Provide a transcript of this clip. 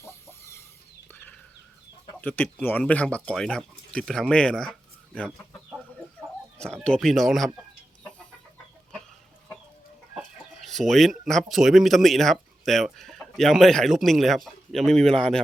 จะติดหงอนไปทางปากก๋อยนะครับ ติดไปทางแม่นะครับ สามตัวพี่น้องนะครับ สวยนะครับ สวยไม่มีตำหนินะครับ แต่ ยังไม่ได้ถ่ายรูปนิ่งเลยครับ ยังไม่มีเวลานะครับ